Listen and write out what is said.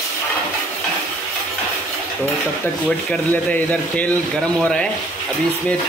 तो तब तक वेट कर लेते हैं। इधर तेल गर्म हो रहा है, अभी इसमें।